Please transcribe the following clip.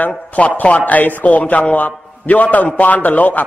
ងធាត់ធាត់អីស្គមចង់ងាប់ យកទៅបំពន់ទៅលោក។